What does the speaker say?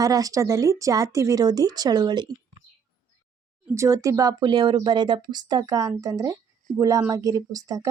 ಮಹಾರಾಷ್ಟ್ರದಲ್ಲಿ ಜಾತಿ ವಿರೋಧಿ ಚಳುವಳಿ. ಜ್ಯೋತಿಬಾ ಫುಲೆ ಅವರು ಬರೆದ ಪುಸ್ತಕ ಅಂತಂದರೆ ಗುಲಾಮಗಿರಿ ಪುಸ್ತಕ.